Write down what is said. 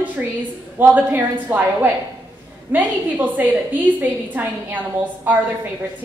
Trees while the parents fly away. Many people say that these baby tiny animals are their favorite.